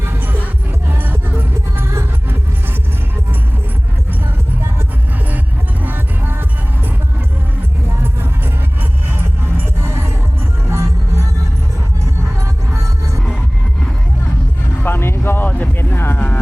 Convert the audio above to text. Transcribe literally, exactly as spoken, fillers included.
ฝั่งนี้ก็จะเป็นอ่า